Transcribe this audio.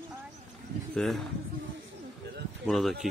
Ve buradaki